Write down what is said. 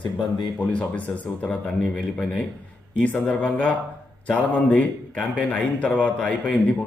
సిబ్బంది, police officers తర్వాత అన్నీ వెళ్ళిపోయినాయి. ఈ సందర్భంగా చాలామంది క్యాంపెయిన్ అయిన తర్వాత అయిపోయింది.